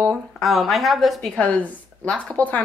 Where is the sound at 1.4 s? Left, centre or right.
Centre.